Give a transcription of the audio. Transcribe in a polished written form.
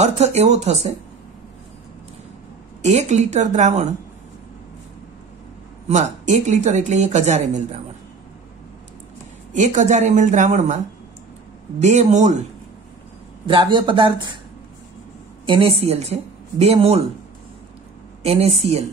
અર્થ એવો થશે, 1 litre દ્રાવણમાં, 1 litre એટલે 1000 ml દ્રાવણ, 1000 ml દ્રાવણમાં 2 મોલ દ્રાવ્ય પદાર્થ NaCl છે, 2 મોલ NaCl.